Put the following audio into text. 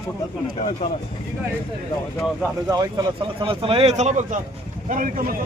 स्वतः तुम्ही करा, चला जावा जावा, झालं, जावा, चला चला चला चला, ए चला बरं, चला करा रिकामं.